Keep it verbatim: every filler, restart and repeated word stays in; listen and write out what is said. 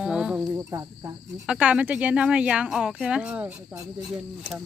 เราต้องดูอากาศอากาศ อากาศมันจะเย็นทำให้ยางออกใช่ไหม ใช่อากาศมันจะเย็นทำ